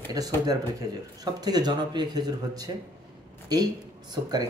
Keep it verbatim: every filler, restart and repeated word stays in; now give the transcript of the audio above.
এটা সৌদি আরবের খেজুর। সব থেকে জনপ্রিয় খেজুর হচ্ছে এই সুক্কারি।